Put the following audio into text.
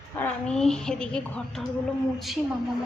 আর আমি এদিকে ঘর টরগুলো মুছি, মামা।